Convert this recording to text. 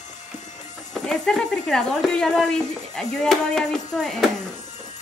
Este refrigerador yo ya lo había visto en...